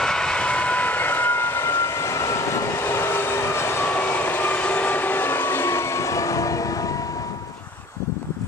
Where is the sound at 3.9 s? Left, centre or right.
Left.